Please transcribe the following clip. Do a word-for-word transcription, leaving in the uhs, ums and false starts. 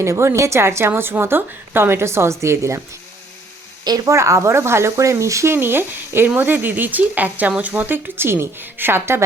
নেব। নিয়ে চার চামচ মতো টমেটো সস দিয়ে দিলাম। এরপর আবারও ভালো করে মিশিয়ে নিয়ে এর মধ্যে দিয়ে দিচ্ছি এক চামচ মতো একটু চিনি। স্বাদটা।